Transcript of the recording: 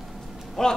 好啦。